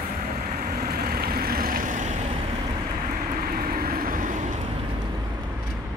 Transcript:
(no speech)